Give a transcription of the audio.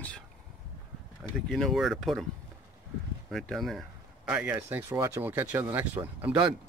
I think you know where to put them. Right down there. All right, guys, thanks for watching. We'll catch you on the next one. I'm done.